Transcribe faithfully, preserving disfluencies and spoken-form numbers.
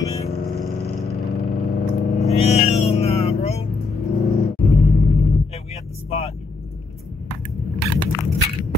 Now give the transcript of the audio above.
Man. Hell nah, bro. Hey, we at the spot.